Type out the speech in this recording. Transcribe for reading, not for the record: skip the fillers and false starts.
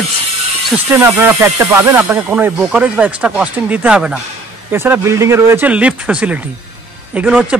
সিস্টেমে আপনারা ফ্ল্যাটটা পাবেন, আপনাকে কোনো ব্রোকারেজ বা এক্সট্রা কস্টিং দিতে হবে না। এছাড়া বিল্ডিংয়ে রয়েছে লিফট ফেসিলিটি। এগুলো হচ্ছে।